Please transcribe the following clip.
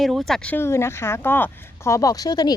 รู้จักชื่อนะคะ ก็ขอบอกชื่อกันอีก